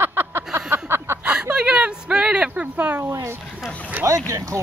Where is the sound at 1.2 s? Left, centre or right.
Centre.